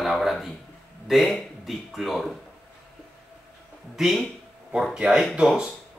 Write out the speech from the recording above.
Palabra di, de dicloro. Di porque hay dos.